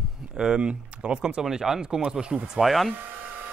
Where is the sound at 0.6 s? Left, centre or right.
Right.